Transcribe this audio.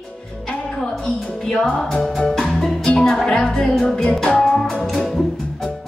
Eko i bio. I naprawdę lubię to.